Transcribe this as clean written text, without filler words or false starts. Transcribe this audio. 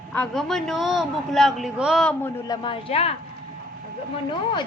अगं मनू, भूक लागली ग मनूला माझ्या. अगं मनू.